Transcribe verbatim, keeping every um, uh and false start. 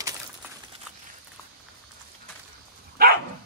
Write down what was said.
(no speech)